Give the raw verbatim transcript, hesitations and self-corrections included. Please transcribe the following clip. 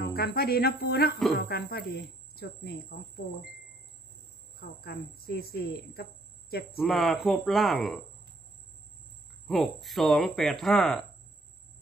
เข้ากันพอดีเนาะปูเนาะเข้ากันพอดีชุดนี้ของปู เข้ากันสี่สี่กับเจ็ด มาครบล่าง หกสองแปดห้า